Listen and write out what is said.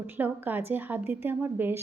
উঠলেও কাজে হাত দিতে আমার বেশ।